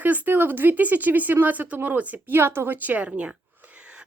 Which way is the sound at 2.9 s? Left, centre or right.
Right.